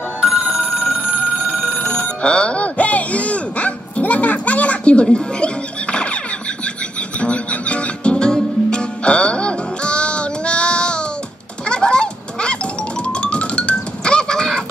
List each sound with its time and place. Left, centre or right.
0.2 s telephone bell ringing: centre
0.9 s telephone bell ringing: right
1.7 s telephone bell ringing: centre
5.0 s squeal: centre
7.2 s music: left
11.6 s a sound: centre
13.0 s music: centre